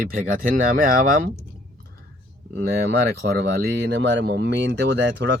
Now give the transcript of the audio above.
ભેગા થઈને અમે આમ ને મારે ખોરવાલી ને મારે મમ્મી ને તે બધા થોડાક.